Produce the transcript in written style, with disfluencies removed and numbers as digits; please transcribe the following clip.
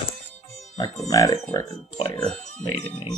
Micromatic record player made in England.